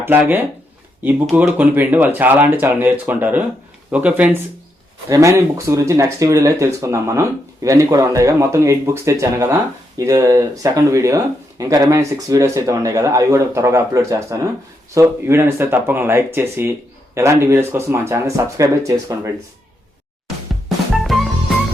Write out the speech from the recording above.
అట్లాగే ఈ బుక్ కూడా కొనిపోయండి, వాళ్ళు చాలా అంటే చాలా నేర్చుకుంటారు. Okay friends, remaining books గురించి నెక్స్ట్ వీడియోలో తెలుసుకుందాం మనం. ఇవన్నీ కూడా ఉన్నాయి కదా, మొత్తం 8 బుక్స్ తెచ్చాను కదా, ఇది సెకండ్ వీడియో. ఇంకా రిమైనింగ్ 6 వీడియోస్ అయితే ఉన్నాయి కదా, అవి కూడా త్వరగా అప్లోడ్ చేస్తాను. సో ఈ వీడియో నచ్చితే తప్పకుండా లైక్ చేసి ఎలాంటి వీడియోస్ కోసం మన ఛానల్ సబ్స్క్రైబ్ చేసుకోండి ఫ్రెండ్స్.